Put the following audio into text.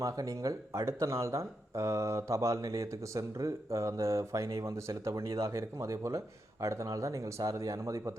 நீங்கள் அடுத்த நாள் தான் தபால் நிலையத்துக்கு சென்று அந்த ஃபைனை வந்து செலுத்த வேண்டியதாக இருக்கும். அதே போல் அடுத்த நாள் தான் நீங்கள் சாரதி அனுமதி பத்திரம்.